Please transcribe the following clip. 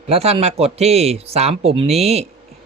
แล้วท่านมากดที่ 3 ปุ่มนี้